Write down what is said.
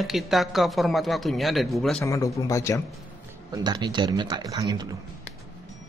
Kita ke format waktunya ada 12 sama 24 jam. Bentar nih, jarumnya tak hilangin dulu.